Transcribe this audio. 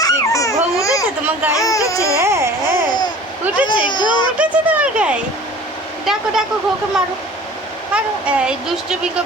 ঘৌ উঠেছে তোমার গায়ে? উঠেছে, হ্যাঁ হ্যাঁ উঠেছে, ঘৌ উঠেছে তোমার গায়ে। ডাকো ডাকো, ঘৌকে মারো মারো। এই দুষ্টুমি।